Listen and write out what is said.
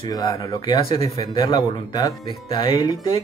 Ciudadano. Lo que hace es defender la voluntad de esta élite.